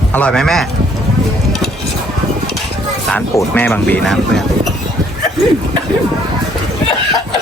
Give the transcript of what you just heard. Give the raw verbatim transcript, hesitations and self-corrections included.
อร่อยไหมแม่ ร้านโปรดแม่บางบีนะเพื่อน